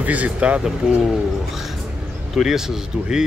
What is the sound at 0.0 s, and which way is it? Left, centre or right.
Speech, right.